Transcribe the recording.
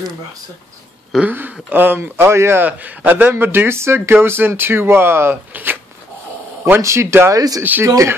Oh yeah, and then Medusa goes into, when she dies, she...